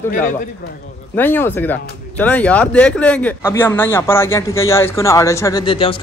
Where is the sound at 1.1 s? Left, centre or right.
Centre.